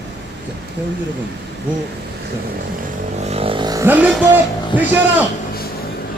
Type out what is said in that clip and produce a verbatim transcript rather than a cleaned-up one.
자, 회원 여러분, 고 시작하겠습니다. 난민법 폐지하라!